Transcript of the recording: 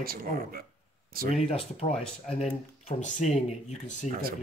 Oh, really, that's the price? And then from seeing it, you can see definitely.